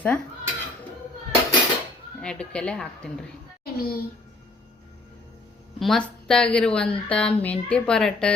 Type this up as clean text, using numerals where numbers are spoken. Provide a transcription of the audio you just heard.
ಎರಡಕ್ಕೆಲೆ ಹಾಕ್ತೀನಿ ರೀ. ಮಸ್ತಾಗಿರುವಂಥ ಮೆಂತ್ಯ ಪರಾಟ.